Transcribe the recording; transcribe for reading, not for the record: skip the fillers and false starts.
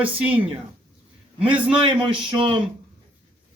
Спасіння. Ми знаємо, що